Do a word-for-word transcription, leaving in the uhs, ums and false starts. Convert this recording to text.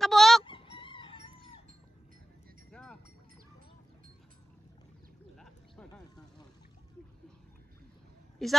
Kabuok? Isa.